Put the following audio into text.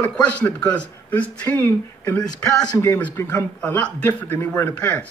To question it because this team and this passing game has become a lot different than they were in the past.